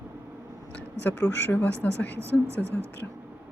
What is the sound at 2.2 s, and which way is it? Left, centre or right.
Speech, right.